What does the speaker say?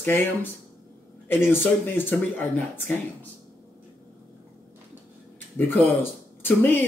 Scams, and then certain things to me are not scams. Because to me,